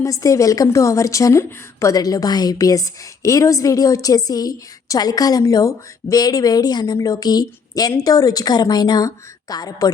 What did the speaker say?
నమస్తే, welcome to our channel Podarilo by IPS. ఈరోజు video వచ్చేసి చలికాలంలో వేడి వేడి అన్నంలోకి ఎంతో రుచికరమైన కారపొడి.